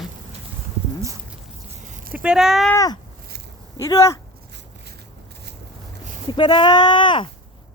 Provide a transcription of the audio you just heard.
응? 특별아, 이리 와. 특별아.